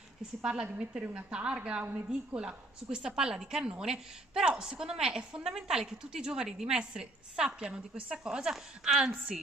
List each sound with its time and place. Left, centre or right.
0.4 s a woman's voice: centre
9.3 s speech: centre